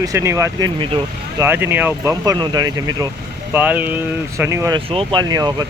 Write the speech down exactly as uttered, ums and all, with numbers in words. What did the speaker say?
વિશેની વાત કરીએ મિત્રો, તો આજની આવક બમ્પર નોંધાણી છે મિત્રો. પાલ શનિવારે સો પાલની આવક હતી.